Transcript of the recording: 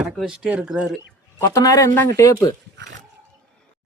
கணக்கு வச்சுட்டே இருக்கிறாரு. கொத்த நேரம் இருந்தாங்க டேப்பு.